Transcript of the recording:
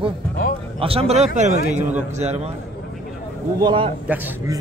Akşam bir öp beraman 29,5. Bu bola Yaxshi.